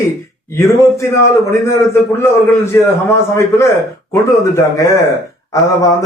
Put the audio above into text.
24 மணி நேரத்துக்குள்ள அவர்கள் ஹமாஸ் அமைப்புல கொண்டு வந்துட்டாங்க. அந்த